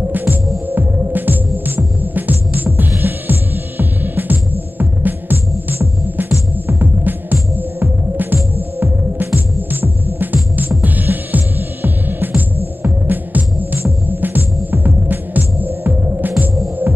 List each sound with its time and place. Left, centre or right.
0.1 s throbbing: right
2.1 s music: right
14.0 s throbbing: right